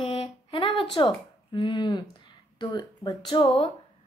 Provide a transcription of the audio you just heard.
है ना बच्चों? तो बच्चों।